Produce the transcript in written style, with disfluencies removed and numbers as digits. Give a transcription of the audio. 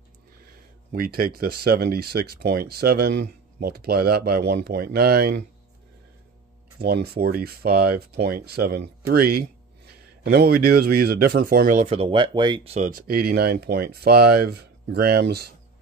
We take the 76.7, multiply that by 1.9, 145.73. And then what we do is we use a different formula for the wet weight. So it's 89.5 grams.